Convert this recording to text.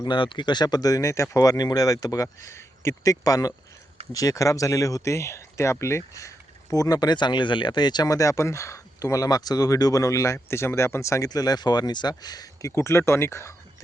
बघणार आहोत की कशा पद्धतीने त्या फवारणीमुळे आता इथं बघा कित्येक पानं जे खराब झालेले होते ते आपले पूर्णपणे चांगले झाले. आता याच्यामध्ये आपण तुम्हाला मागचा जो व्हिडिओ बनवलेला आहे त्याच्यामध्ये आपण सांगितलेलं आहे फवारणीचा की कुठलं टॉनिक.